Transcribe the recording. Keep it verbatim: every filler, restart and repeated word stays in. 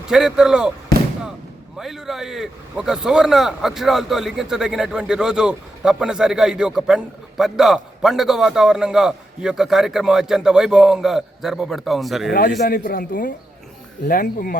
చరిత్రలో ఒక మైలురాయి, ఒక సువర్ణ అక్షరాలతో లిఖించదగినటువంటి రోజు. తప్పనిసరిగా ఇది ఒక పెన్ పెద్ద పండుగ వాతావరణంగా ఈ యొక్క కార్యక్రమం అత్యంత వైభవంగా జరపబడతా ఉంది. రాజధాని ప్రాంతం ల్యాండ్.